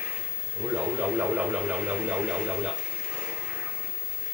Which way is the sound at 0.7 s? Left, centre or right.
Centre.